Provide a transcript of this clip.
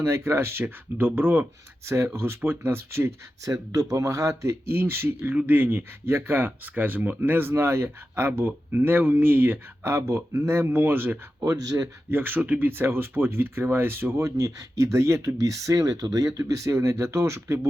Найкраще добро, це Господь нас вчить, це допомагати іншій людині, яка, скажімо, не знає, або не вміє, або не може. Отже, якщо тобі це Господь відкриває сьогодні і дає тобі сили, то дає тобі сили не для того, щоб ти був.